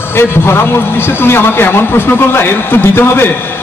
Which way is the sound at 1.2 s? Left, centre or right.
Left.